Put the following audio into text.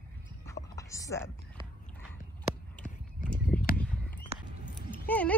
Awesome. Yeah,